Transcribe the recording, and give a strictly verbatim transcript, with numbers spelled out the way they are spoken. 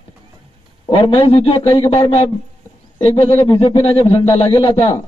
और मैं सोचो कई बार मैं एक बार जगह बीजेपी ने जब झंडा लगेला था।